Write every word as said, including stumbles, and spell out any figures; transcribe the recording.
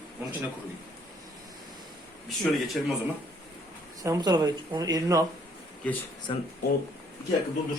Onun içine kuruluyor. Bir şöyle geçelim o zaman. Sen bu tarafa geç. Onu eline al. Geç. Sen o iki dakika durdur.